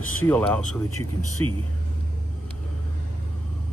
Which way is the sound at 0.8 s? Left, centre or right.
Left.